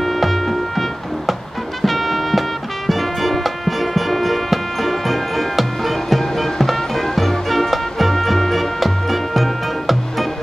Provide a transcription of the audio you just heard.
(no speech)